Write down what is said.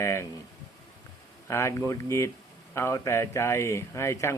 ง อาจหงุดหงิดเอาแต่ใจให้ช่าง